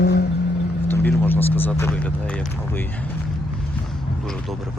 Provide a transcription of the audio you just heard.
Автомобіль, можна сказати, виглядає як новий. Дуже добре.